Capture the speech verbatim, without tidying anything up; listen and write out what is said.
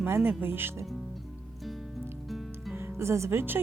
Мене вийшли. Зазвичай.